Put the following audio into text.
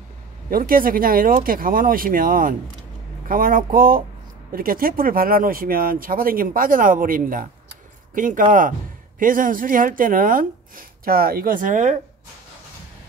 이렇게 해서 그냥 이렇게 감아 놓으시면, 감아 놓고 이렇게 테이프를 발라 놓으시면 잡아당기면 빠져나와 버립니다. 그러니까 배선 수리할 때는 자, 이것을